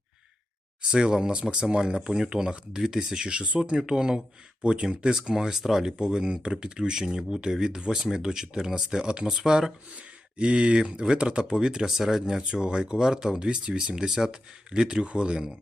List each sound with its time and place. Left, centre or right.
0.8 s speech: right
3.2 s speech: right
3.8 s speech: centre
13.4 s speech: right